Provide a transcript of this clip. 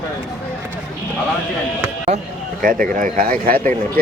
খাই দেখেন, খাই দেখেন।